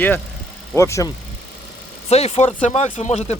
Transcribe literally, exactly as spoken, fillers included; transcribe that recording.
Є. В общем, цей Ford C-Max ви можете.